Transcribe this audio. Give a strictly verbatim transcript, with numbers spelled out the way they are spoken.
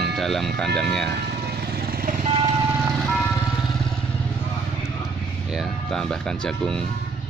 dalam kandangnya. Ya, tambahkan jagung.